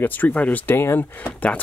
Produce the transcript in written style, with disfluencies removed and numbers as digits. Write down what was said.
We got Street Fighter's Dan. That's